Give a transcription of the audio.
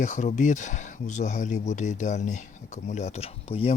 Робіт взагалі буде ідеальний акумулятор.